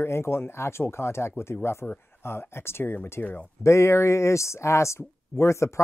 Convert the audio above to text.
Ankle in actual contact with the rougher exterior material. Bay Area-ish asked, worth the